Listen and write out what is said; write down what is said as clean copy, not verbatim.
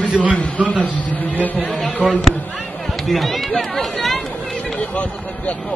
With your hands, don't touch it, you can get cold beer.